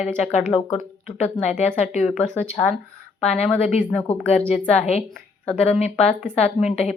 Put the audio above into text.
त्याच्या कडा लवकर तुटत नाही. त्यासाठी वेफर्स छान पाण्यामध्ये भिजणं खूप गरजेचं आहे. साधारण मी 5 ते 7 मिनटं हे.